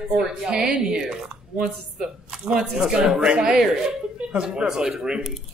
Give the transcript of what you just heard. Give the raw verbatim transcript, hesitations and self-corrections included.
Or can you? Once it's the once it's Once I gone bring- fiery. Once I bring.